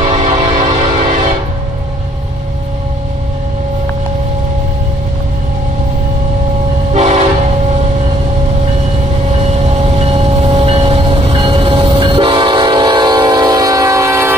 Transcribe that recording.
(no speech)